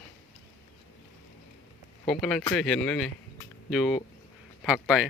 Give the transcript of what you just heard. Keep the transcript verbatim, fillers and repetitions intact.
ผมกำลังเคยเห็นนะนี่ อยู่ ภาคใต้